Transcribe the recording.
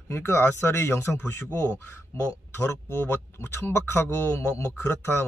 그러니까 아싸리 영상 보시고 뭐 더럽고 뭐 천박하고 뭐 그렇다.